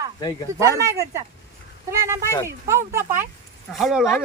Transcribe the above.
नाही का? तू चल माझ्या घरी चाल. तुला ना पाय मी पाहू तो पाय. हळूहळू हळू.